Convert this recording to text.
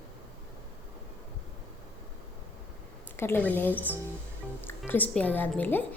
ಕಡಲೆಬೇಳೆ ಕ್ರಿಸ್ಪಿಯಾಗಾದಮೇಲೆ.